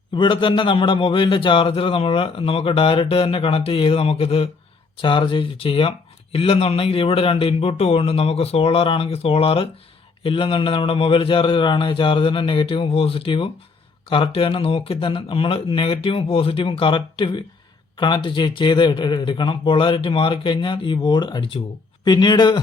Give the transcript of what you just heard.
ഇവിടെ തന്നെ നമ്മുടെ മൊബൈലിന്റെ ചാർജർ നമുക്ക് ഡയറക്റ്റ് തന്നെ കണക്ട് ചെയ്ത് നമുക്കിത് ചാർജ് ചെയ്യാം. ഇല്ലെന്നുണ്ടെങ്കിൽ ഇവിടെ രണ്ട് ഇൻപുട്ട് കൊണ്ട് നമുക്ക് സോളാർ ആണെങ്കിൽ സോളാർ, ഇല്ലെന്നുണ്ടെങ്കിൽ നമ്മുടെ മൊബൈൽ ചാർജറാണെങ്കിൽ ചാർജറിന്റെ നെഗറ്റീവും പോസിറ്റീവും കറക്റ്റ് തന്നെ നോക്കി തന്നെ നമ്മൾ നെഗറ്റീവും പോസിറ്റീവും കറക്റ്റ് കണക്ട് ചെയ്ത് എടുക്കണം. പൊളാരിറ്റി മാറിക്കഴിഞ്ഞാൽ ഈ ബോർഡ് അടിച്ചു പോകും. പിന്നീട്.